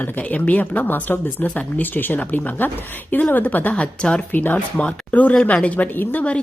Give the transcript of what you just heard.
MBA அப்படின்னா master of business administration அப்படிம்பாங்க. இதில் வந்து பார்த்தா HR, finance, rural management இந்த மாதிரி.